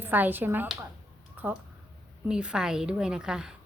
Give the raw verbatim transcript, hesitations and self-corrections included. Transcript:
ไฟใช่ไหม ขอก่อน เขามีไฟด้วยนะคะ